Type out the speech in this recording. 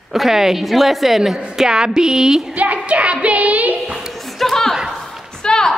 Okay, listen, Gabby. Yeah, Gabby! Stop! Stop!